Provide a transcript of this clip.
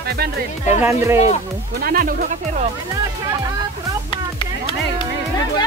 500. 500. Kuna na, duha ka zero. Hello, shout out, Ropa.